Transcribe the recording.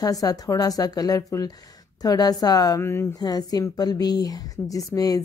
अच्छा सा थोड़ा सा कलरफुल, थोड़ा सा सिंपल भी, जिसमें।